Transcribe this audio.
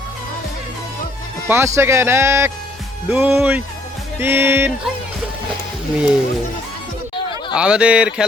5 second. 1, 2, 3। আমাদের খেলা।